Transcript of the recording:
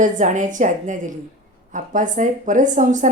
जाण्याची आज्ञा दिली. आप्पासाहेब परत संस्थानात.